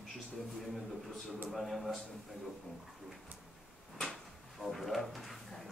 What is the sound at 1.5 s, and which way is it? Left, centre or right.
Speech, centre.